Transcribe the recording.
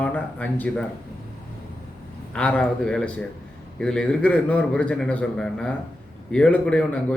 5 தான் இருக்கும், 6வது வேலை செய்யாது. இதில் இருக்கிற இன்னொரு பிரச்சனை என்ன சொல்கிறேன்னா, 7 குடையவன் அங்கே.